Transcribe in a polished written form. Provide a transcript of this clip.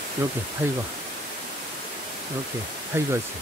이렇게 바위가 있어요.